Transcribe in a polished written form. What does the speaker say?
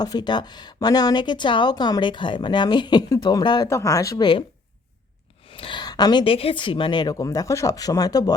কফিটা মানে অনেকে চাও কামড়ে খায়, মানে আমি, তোমরা হয়তো হাসবে, আমি দেখেছি মানে এরকম। দেখো সব সময় তো।